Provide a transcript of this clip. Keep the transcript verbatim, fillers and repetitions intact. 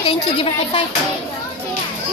Thank you. Give her a high five.